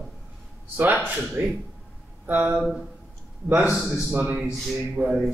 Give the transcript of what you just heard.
So actually, most of this money is being raised.